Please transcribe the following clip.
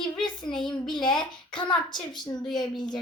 Sivrisineğin bile kanat çırpışını duyabilecek.